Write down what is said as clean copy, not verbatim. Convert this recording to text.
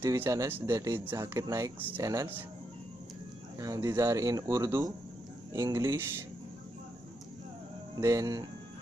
TV channels, that is Zakir Naik's channels. These are in Urdu, English, then.